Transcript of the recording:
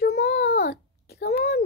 Jamal. Come on.